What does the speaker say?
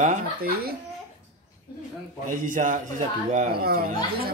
Mati. Sisa dua hijaunya.